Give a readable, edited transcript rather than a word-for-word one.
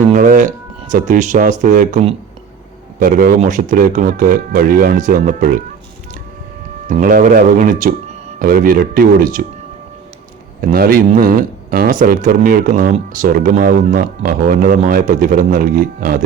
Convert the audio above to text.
നിങ്ങളെ സത്യവിശ്വാസത്തിലേക്കും പരലോകമോക്ഷത്തിലേക്കുമൊക്കെ വഴി കാണിച്ചു തന്നപ്പോൾ നിങ്ങളവരെ അവഗണിച്ചു, അവരെ വിരട്ടി ഓടിച്ചു. എന്നാൽ ഇന്ന് ആ സൽക്കർമ്മികൾക്ക് നാം സ്വർഗമാകുന്ന മഹോന്നതമായ പ്രതിഫലം നൽകി.